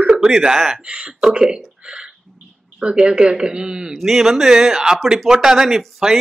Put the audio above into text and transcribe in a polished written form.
புரியுதா? Okay okay okay okay. நீ வந்து அப்படி போட்டாதான் நீ.